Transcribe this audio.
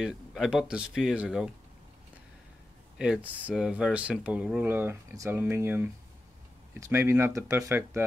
I bought this a few years ago. It's a very simple ruler. It's aluminium. It's maybe not the perfect.